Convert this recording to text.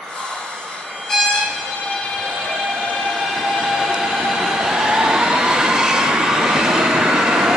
(no speech)